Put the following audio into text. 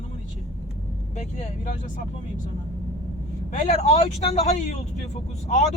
Canımın içi. Bekle, virajda saplamayayım sana. Beyler, A3'ten daha iyi yol tutuyor Focus. A4.